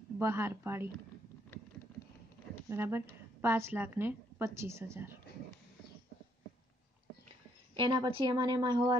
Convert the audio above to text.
બહાર પાડી, બરાબર, 5,25,000. એના પછી એમાં ને એમાં હવાલો.